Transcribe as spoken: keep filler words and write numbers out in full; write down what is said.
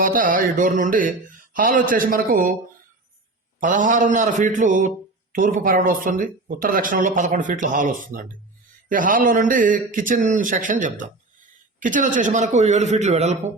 తర్వాత ఈ డోర్ నుండి హాల్ వచ్చేసి మనకు పదహారున్నర ఫీట్లు తూర్పు పరవడ వస్తుంది. ఉత్తర దక్షిణంలో పదకొండు ఫీట్ల హాల్ వస్తుందండి. ఈ హాల్లో నుండి కిచెన్ సెక్షన్ చెప్దాం. కిచెన్ వచ్చేసి మనకు ఏడు ఫీట్లు వెడల్పు.